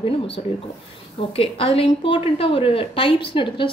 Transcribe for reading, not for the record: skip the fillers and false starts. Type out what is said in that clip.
அப்படின்னு நம்ம சொல்லியிருக்கோம். ஓகே, அதில் இம்பார்ட்டண்ட்டாக ஒரு டைப்ஸ்னு எடுத்துகிட்டு.